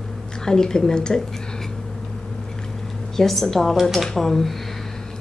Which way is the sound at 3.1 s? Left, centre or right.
Centre.